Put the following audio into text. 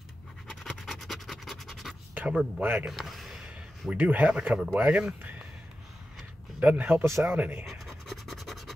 Covered wagon. We do have a covered wagon. It doesn't help us out any.